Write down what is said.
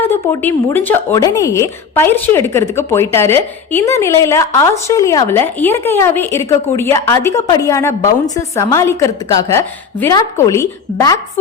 போட்டி முடிஞ்ச உடனேயே பயிற்சி எடுக்கிறதுக்கு போயிட்டாரு. இந்த நிலையில ஆஸ்திரேலியாவுல இயற்கையாவே இருக்கக்கூடிய அதிகப்படியான பவுன்ஸ சமாளிக்கிறதுக்காக விராட் கோலி பேக்